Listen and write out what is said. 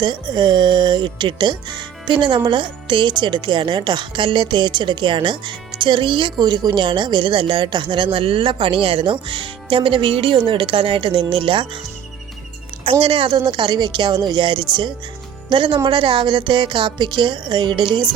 ഇട്ടിട്ട് പിന്നെ നമ്മൾ തേച്ചെടുക്കുകയാണ് കേട്ടോ. കല്ലേ തേച്ചെടുക്കുകയാണ്. ചെറിയ കൂരിക്കുഞ്ഞാണ്, വലുതല്ല കേട്ടോ. അന്നേരം നല്ല പണിയായിരുന്നു. ഞാൻ പിന്നെ വീഡിയോ ഒന്നും എടുക്കാനായിട്ട് നിന്നില്ല. അങ്ങനെ അതൊന്ന് കറി വെക്കാമെന്ന് വിചാരിച്ച്. അന്നേരം നമ്മുടെ രാവിലത്തെ കാപ്പിക്ക് ഇഡലിയും.